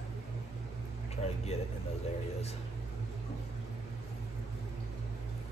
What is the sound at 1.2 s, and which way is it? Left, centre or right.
Speech, centre.